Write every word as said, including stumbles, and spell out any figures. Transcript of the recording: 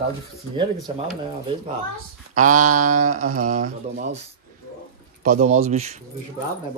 De focinheira que se chamava, né? Uma vez pra, Ah, aham. pra domar os, Pra domar os bichos. os bichos bravos, né?